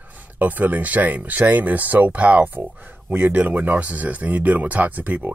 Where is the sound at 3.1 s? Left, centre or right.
Right.